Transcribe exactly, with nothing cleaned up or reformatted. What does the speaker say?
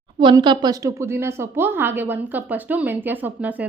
ಒಂದು ಕಪ್ಪಷ್ಟು ಪುದೀನ ಸೊಪ್ಪು ಹಾಗೆ ಒಂದು ಕಪ್ಪಷ್ಟು ಮೆಂತ್ಯ ಸೊಪ್ಪನ್ನ.